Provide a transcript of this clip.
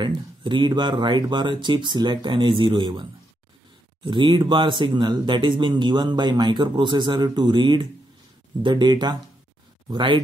Read bar, write bar, chip select and A0 A1. Read bar signal that is being given by microprocessor to read the data. Write